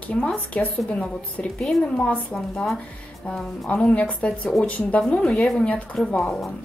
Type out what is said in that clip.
Маски, особенно вот с репейным маслом, да. Оно у меня, кстати, очень давно, но я его не открывала.